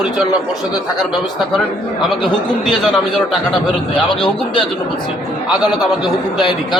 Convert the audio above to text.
পরিচালনা পর্ষদে থাকার ব্যবস্থা করেন, আমাকে হুকুম দিয়ে যান আমি যেন টাকাটা ফেরত দিই। আমাকে হুকুম দেওয়ার জন্য বলছি, আদালত আমাকে হুকুম দেয়নি। কারণ